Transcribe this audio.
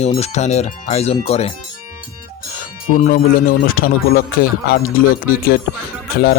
অনুষ্ঠানের আয়োজন করে। পূর্ণমিলনী অনুষ্ঠান উপলক্ষে ৮ দলীয় ক্রিকেট খেলার।